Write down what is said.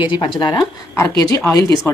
KG పంచదార, అర KG oil తీసుకోండి.